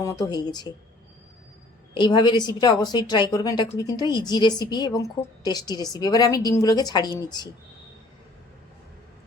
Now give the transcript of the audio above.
মতো হয়ে গেছে। এইভাবে রেসিপিটা অবশ্যই ট্রাই করবেন, এটা খুবই কিন্তু ইজি রেসিপি এবং খুব টেস্টি রেসিপি। এবারে আমি ডিমগুলোকে ছাড়িয়ে নিচ্ছি।